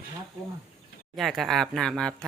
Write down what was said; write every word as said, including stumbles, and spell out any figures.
ยายก็อาบน้ำอาบ